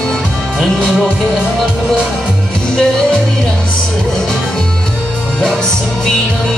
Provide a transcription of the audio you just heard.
În rochie albă de mireasă, vreau să vină.